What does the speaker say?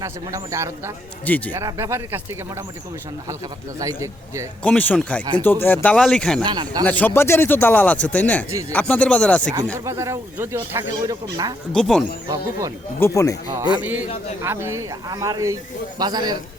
আছে মোটামুটি আড়তদার। জি জি। এরা ব্যাপারীর কাছ থেকে মোটামুটি কমিশন হালকা পাতলা যাই দেখ যে। কমিশন খায়, কিন্তু দালালি খায় না। না, না, না, সব বাজারেই তো দালাল আছে, তাই না? জি। আপনাদের বাজার আছে কিনা? আমাদের বাজারেও যদিও থাকে ওই রকম না। গোপন। হ্যাঁ, গোপন। গোপনে। হ্যাঁ, আমি আমার এই বাজারের।